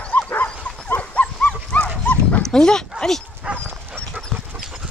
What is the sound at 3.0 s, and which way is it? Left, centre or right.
Dog, centre.